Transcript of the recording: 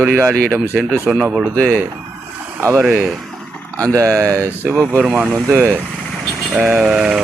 தொழிலாளியிடம் சென்று சொன்ன பொழுது அவர் அந்த சிவபெருமான் வந்து.